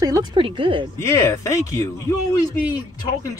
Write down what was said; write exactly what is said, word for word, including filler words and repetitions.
It looks pretty good. Yeah, thank you. You always be talking.